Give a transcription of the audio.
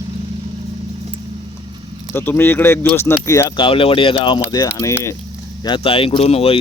तर तुम्ही इकडे एक दिवस नक्की या कावलेवाडी या गावामध्ये आणि या ताईंकडून व.